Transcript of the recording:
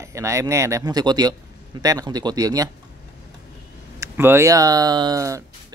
Là em nghe là em không thấy có tiếng, test là không thấy có tiếng nhá. Với.